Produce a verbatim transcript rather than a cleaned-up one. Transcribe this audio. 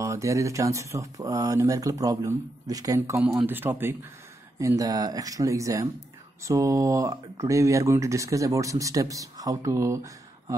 Uh, there is a chances of uh, numerical problem which can come on this topic in the external exam. So today we are going to discuss about some steps how to uh,